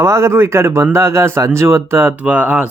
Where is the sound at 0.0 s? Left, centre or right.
Right.